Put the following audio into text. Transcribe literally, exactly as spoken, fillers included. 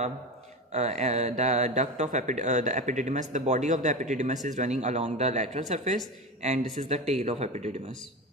Uh, uh, the duct of epid uh, the epididymis, the body of the epididymis is running along the lateral surface, and this is the tail of epididymis.